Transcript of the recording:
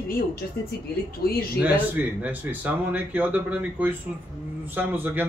Vi učesnici bili tu i živeli. Ne svi, ne svi, samo neki odabrani koji su samo za.